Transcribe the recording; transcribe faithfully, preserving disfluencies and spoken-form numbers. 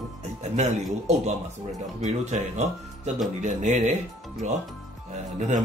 အနံ့လေးကိုအုပ်သွားမှာဆိုတော့ဖေဖေတို့ချက်ရင်တော့ကြက်သွန်နီလည်းနဲတယ်ပြီးတော့အဲနည်းနည်း။